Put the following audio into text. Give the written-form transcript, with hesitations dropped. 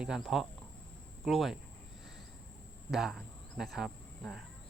การเพาะ กล้วย ด่างนะครับนะ